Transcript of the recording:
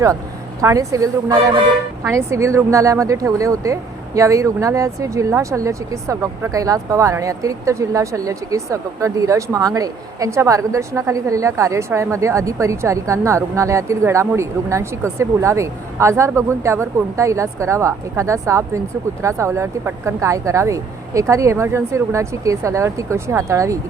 Thane civil रुग्णालयामध्ये ठेवले होते. यावेळी रुग्णालयाचे जिल्हा शल्यचिकित्सक डॉक्टर कैलास पवार आणि अतिरिक्त जिल्हा शल्यचिकित्सक डॉक्टर धीरज महांगडे यांच्या मार्गदर्शनाखाली झालेल्या कार्यशाळेमध्ये अधिपरिचारिकांना रुग्णालयातील घडामोडी, रुग्णांशी कसे बोलावे, आजार बघून त्यावर कोणता इलाज करावा, एखादा साप, विंचू, कुत्रा चावल्यावरती पटकन काय करावे, एखादी एमर्जन्सी रुग्णाची केस आल्यावरती कशी हाताळावी.